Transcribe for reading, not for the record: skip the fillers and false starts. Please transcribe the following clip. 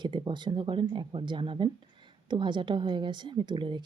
খেতে পছন্দ করেন একবার জানাবেন। তো ভাজাটা হয়ে গেছে, আমি তুলে রেখে।